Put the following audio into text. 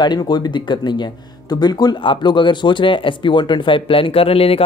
गाड़ी में कोई भी दिक्कत नहीं है। तो बिल्कुल आप लोग अगर सोच रहे हैं SP 125 plan कर रहे हैं लेने का।